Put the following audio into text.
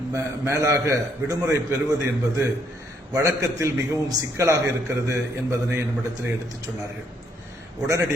மேலாக விடுமுறை பெறுவது என்பது வழக்கத்தில் மிகவும் சிக்கலாக இருக்கிறது என்பதனை என்னிடத்தில் எடுத்துச் சொன்னார்கள். உடனடி.